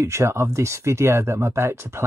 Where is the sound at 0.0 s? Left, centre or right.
Right.